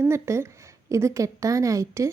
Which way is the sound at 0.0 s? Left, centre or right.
Right.